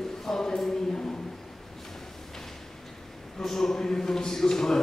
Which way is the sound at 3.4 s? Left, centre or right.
Centre.